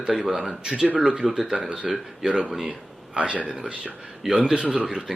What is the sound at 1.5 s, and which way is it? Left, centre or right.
Speech, right.